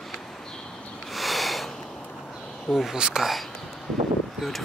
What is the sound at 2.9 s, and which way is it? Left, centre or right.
Speech, centre.